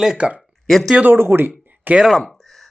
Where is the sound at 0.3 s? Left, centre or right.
Centre.